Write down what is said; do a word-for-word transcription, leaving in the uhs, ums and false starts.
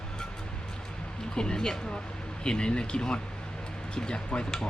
ขมเขียดทอด เห็นอันนี้เลยคิดฮอด คิดอยากก้อยตะปอ